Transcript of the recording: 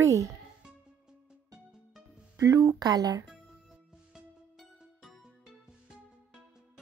Gray, blue color.